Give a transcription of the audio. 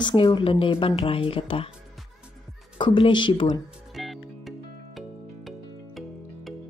Sngew lane ban rai ïa kata. Khublei shibun.